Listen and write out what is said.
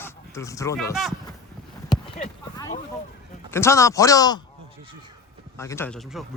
들어온 줄 알았어. 괜찮아, 버려. 아, 괜찮아, 괜찮아. 좀 쉬어.